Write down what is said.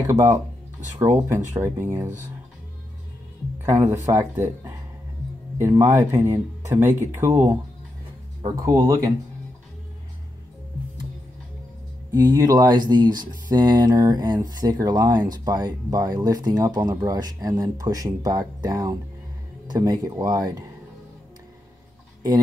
About scroll pinstriping is kind of the fact that, in my opinion, to make it cool or cool looking, you utilize these thinner and thicker lines by lifting up on the brush and then pushing back down to make it wide. In